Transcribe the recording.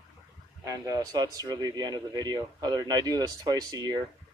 And so that's really the end of the video. Other than I do this twice a year.